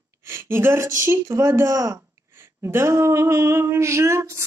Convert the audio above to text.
И горчит вода даже в